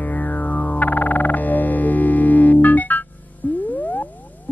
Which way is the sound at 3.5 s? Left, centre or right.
Left.